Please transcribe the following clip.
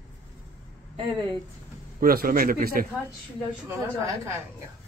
Evet. Kuidas sulle meeldib, Kristi? Bir de taç, şu taç.